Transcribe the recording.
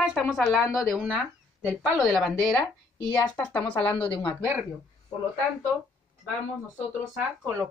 Estamos hablando del palo de la bandera y hasta estamos hablando de un adverbio. Por lo tanto, vamos nosotros a colocar.